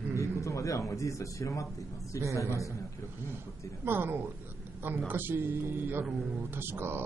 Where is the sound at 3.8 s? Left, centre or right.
Right.